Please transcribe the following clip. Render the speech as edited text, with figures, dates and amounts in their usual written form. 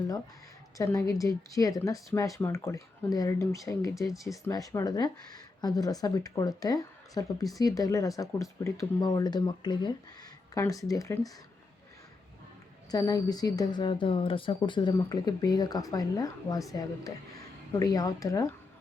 ಚೆನ್ನಾಗಿ ಜಜ್ಜಿ ಅದನ್ನು ಸ್ಮ್ಯಾಶ್ ಮಾಡ್ಕೊಳ್ಳಿ. ಒಂದು 2 ನಿಮಿಷ ಹಿಂಗೆ ಜಜ್ಜಿ ಸ್ಮ್ಯಾಶ್ ಮಾಡಿದ್ರೆ ಅದು ರಸ ಬಿಟ್ಕೊಳ್ಳುತ್ತೆ. ಸ್ವಲ್ಪ ಬಿಸಿ ಇದ್ದಾಗಲೇ ರಸ ಕುಡಿಸ್ಬಿಡಿ, ತುಂಬ ಒಳ್ಳೆಯದು ಮಕ್ಕಳಿಗೆ. ಕಾಣಿಸ್ತಿದೆಯಾ ಫ್ರೆಂಡ್ಸ್? ಚೆನ್ನಾಗಿ ಬಿಸಿ ಇದ್ದಾಗ ಅದು ರಸ ಕುಡಿಸಿದ್ರೆ ಮಕ್ಕಳಿಗೆ ಬೇಗ ಕಫ ಎಲ್ಲ ವಾಸಿ ಆಗುತ್ತೆ. ನೋಡಿ ಯಾವ ಥರ.